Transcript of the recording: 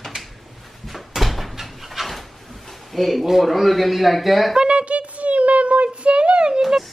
Hey, whoa, don't look at me like that.